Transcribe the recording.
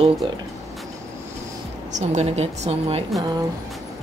So good. So I'm gonna get some right now.